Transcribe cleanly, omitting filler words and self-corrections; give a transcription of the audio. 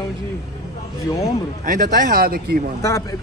De ombro. Ainda tá errado aqui, mano. Tá.